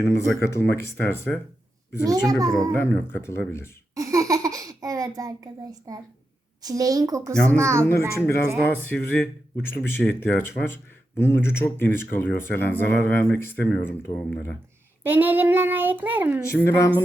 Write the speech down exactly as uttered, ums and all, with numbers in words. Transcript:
Yayınımıza katılmak isterse bizim için bir problem yok, katılabilir. Evet arkadaşlar. Çileğin kokusunu aldı Yalnız bunlar için biraz bence. daha sivri uçlu bir şeye ihtiyaç var. Bunun ucu çok geniş kalıyor Selen. Zarar vermek istemiyorum tohumlara. Ben elimle ayıklarım. Şimdi ben bunu